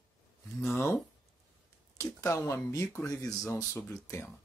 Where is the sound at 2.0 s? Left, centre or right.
Left.